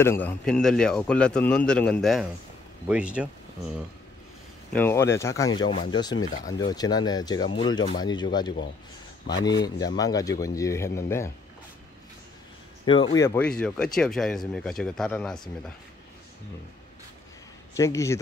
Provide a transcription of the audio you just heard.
들은 거, 핀들리아 오클라툼 눈 들은 건데 보이시죠? 올해 작황이 조금 안 좋습니다. 안 좋. 지난해 제가 물을 좀 많이 줘가지고 많이 이제 망가지고 이제 했는데, 요 위에 보이시죠? 끝이 없이 하였습니까? 저거 달아놨습니다. 쟁기시.